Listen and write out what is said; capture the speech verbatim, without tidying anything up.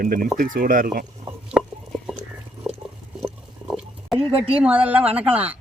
ரெண்டு நிமிஷத்துக்கு சூடாக இருக்கும். கறி கொட்டி முதல்ல வணக்கலாம்.